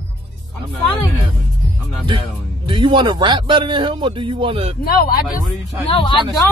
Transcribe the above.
I'm telling you. I'm not battling you. Do you want to rap better than him, or do you want to? No, I just. What are you trying? No, I don't.